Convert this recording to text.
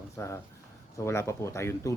Sa wala pa po tayong tulog.